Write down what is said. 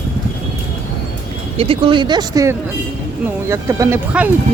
І ти коли йдеш, ти, ну, як тебе не пхають.